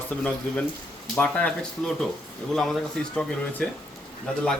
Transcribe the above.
হোয়াটসঅ্যাপে নক দেবেন। বাটা apex lotto, এগুলো আমাদের কাছে স্টকে রয়েছে, যাদের লাগবে।